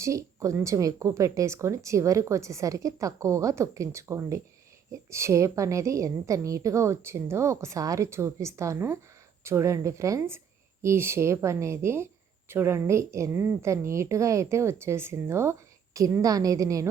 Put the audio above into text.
కొంచెం ఎక్కువ పెట్టేసుకొని చివరికి వచ్చేసరికి తక్కువగా తొక్కించుకోండి. షేప్ అనేది ఎంత నీట్గా వచ్చిందో ఒకసారి చూపిస్తాను చూడండి ఫ్రెండ్స్. ఈ షేప్ అనేది చూడండి ఎంత నీట్గా అయితే వచ్చేసిందో. కింద అనేది నేను